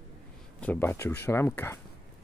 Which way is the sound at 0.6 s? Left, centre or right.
Centre.